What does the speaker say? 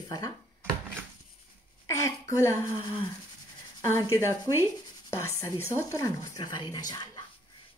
Farà. Eccola! Anche da qui passa di sotto la nostra farina gialla.